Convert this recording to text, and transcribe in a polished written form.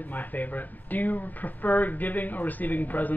My favorite. Do you prefer giving or receiving presents?